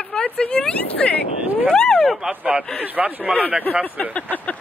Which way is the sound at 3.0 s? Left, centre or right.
Right.